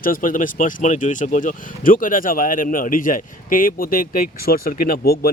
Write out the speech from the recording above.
પર તમે સ્પષ્ટપણે જોઈ શકો છો. જો કદાચ આ વાયર એમને અડી જાય કે એ પોતે કંઈક શોર્ટ સર્કિટના ભોગ બને.